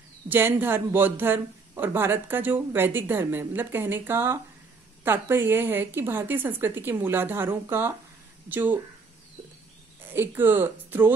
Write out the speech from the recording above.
जैन धर्म, बौद्ध धर्म और भारत का जो वैदिक धर्म है। मतलब कहने का तात्पर्य यह है कि भारतीय संस्कृति के मूलाधारों का जो एक स्रोत।